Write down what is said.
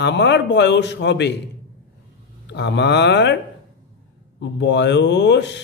আমার বয়স হবে, আমার বয়স।